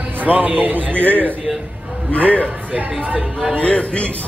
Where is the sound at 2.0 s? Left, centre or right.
Left.